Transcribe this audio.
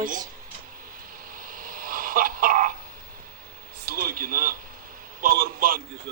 Ха-ха! Слойки на павербанке.